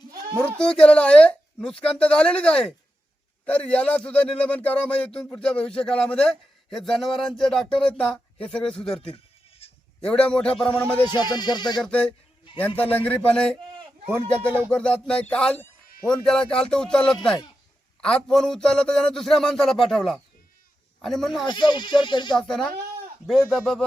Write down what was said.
मृत्यू केलेला आहे, नुकसान तर झालेलीच आहे. तर याला सुद्धा निलंबन करावं. म्हणजे इथून पुढच्या भविष्य काळामध्ये हे जनावरांचे डॉक्टर आहेत ना, हे सगळे सुधारतील. एवढ्या मोठ्या प्रमाणामध्ये शासन खर्च करते, यांचा लंगरीपणे. फोन केला तर लवकर जात नाही. काल फोन केला, काल तर उचलत नाही. आज फोन उचलला तर त्यांना दुसऱ्या माणसाला पाठवला. आणि म्हणून असा उपचार करीत असताना बेदबाब.